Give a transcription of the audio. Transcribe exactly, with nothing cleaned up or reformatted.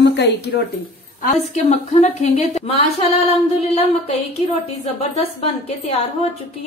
मकई की रोटी। आप इसके मक्खन रखेंगे तो माशाअल्लाह अल्हम्दुलिल्लाह मकई की रोटी जबरदस्त बन के तैयार हो चुकी है।